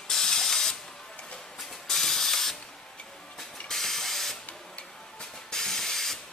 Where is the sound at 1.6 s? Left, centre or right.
Centre.